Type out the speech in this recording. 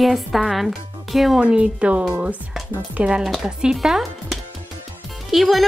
Aquí están, qué bonitos. Nos queda la tacita. Y bueno,